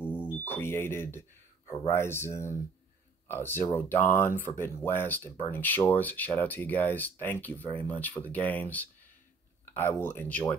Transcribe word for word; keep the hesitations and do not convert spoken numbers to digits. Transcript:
Who created Horizon uh, Zero Dawn, Forbidden West, and Burning Shores. Shout out to you guys. Thank you very much for the games. I will enjoy.